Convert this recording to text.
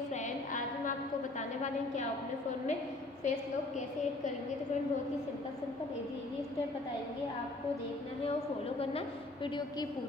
Friend, आज हम आपको बताने वाले हैं कि आप अपने फ़ोन में फेस लॉक कैसे ऐड करेंगे। तो फ्रेंड बहुत ही simple simple easy easy step बताएंगे, आपको देखना है और फॉलो करना वीडियो की पूरी।